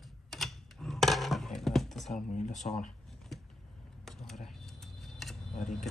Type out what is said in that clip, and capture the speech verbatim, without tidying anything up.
Đấy, tiếp theo mình lò xo này, xo đây và đến.